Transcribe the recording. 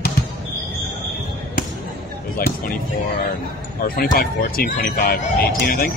It was like 24 or 25-14, 25-18, I think.